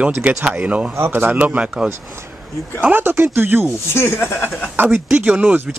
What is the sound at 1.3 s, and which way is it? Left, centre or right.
Speech, centre.